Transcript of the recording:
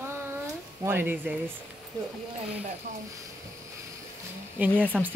One of these days. You don't have any back home. And yes, I'm still.